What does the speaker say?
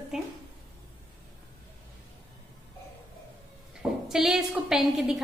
सकते हैं। चलिए इसको पहन के दिखा।